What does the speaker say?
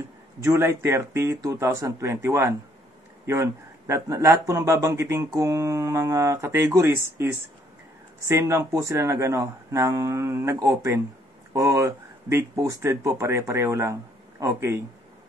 July 30, 2021. Yun. Lahat po ng babanggitin kong mga categories is same lang po sila nag-open o date posted po, pare-pareho lang. Okay.